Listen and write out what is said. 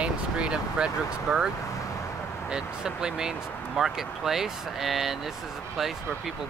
Main Street of Fredericksburg. It simply means marketplace, and this is a place where people